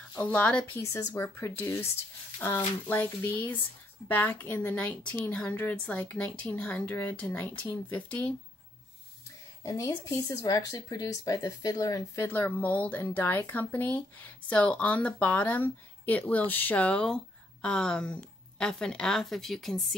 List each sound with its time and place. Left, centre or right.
0.3 s speech: centre
0.9 s speech: left
1.2 s speech: left
9.6 s speech: left
12.3 s speech: left; by 20.0 s centre